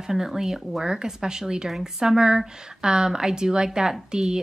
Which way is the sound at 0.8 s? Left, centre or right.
Right.